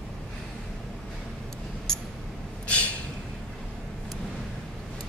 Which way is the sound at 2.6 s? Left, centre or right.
Left.